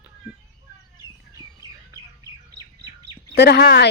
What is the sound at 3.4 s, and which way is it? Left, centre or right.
Speech, left.